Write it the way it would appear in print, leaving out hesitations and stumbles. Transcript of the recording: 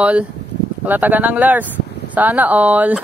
All. Calatagan Anglers. Sana all.